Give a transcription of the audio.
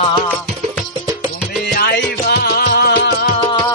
তুমি আইবা।